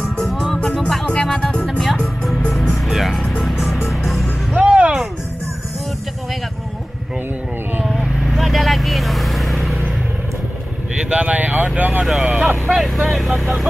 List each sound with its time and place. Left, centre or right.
0.2 s music: centre
4.6 s music: centre
7.8 s vehicle: centre
11.0 s vehicle: centre
12.1 s vehicle: centre